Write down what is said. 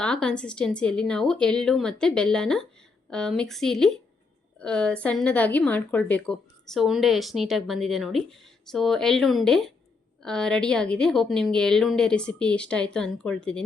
ಆ ಕನ್ಸಿಸ್ಟೆನ್ಸಿಯಲ್ಲಿ ನಾವು ಎಳ್ಳು ಮತ್ತು ಬೆಲ್ಲನ ಮಿಕ್ಸಿಲಿ ಸಣ್ಣದಾಗಿ ಮಾಡ್ಕೊಳ್ಬೇಕು. ಸೊ ಉಂಡೆ ಎಷ್ಟು ನೀಟಾಗಿ ಬಂದಿದೆ ನೋಡಿ. ಸೊ ಎಳ್ಳುಂಡೆ ರೆಡಿಯಾಗಿದೆ. ಹೋಪ್ ನಿಮಗೆ ಎಳ್ಳುಂಡೆ ರೆಸಿಪಿ ಇಷ್ಟ ಆಯಿತು ಅಂದ್ಕೊಳ್ತಿದ್ದೀನಿ.